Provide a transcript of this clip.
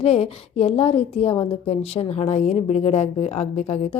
ಎಲ್ಲ ರೀತಿಯ ಒಂದು ಪೆನ್ಷನ್ ಹಣ ಏನು ಬಿಡುಗಡೆ ಆಗಬೇಕಾಗಿತ್ತು.